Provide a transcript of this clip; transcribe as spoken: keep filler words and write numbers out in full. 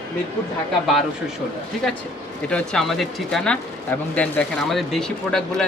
মিরপুর, ঢাকা বারোশো ষোলো, ঠিক আছে? এটা হচ্ছে আমাদের ঠিকানা। এবং দেন দেখেন আমাদের দেশি প্রোডাক্টগুলো।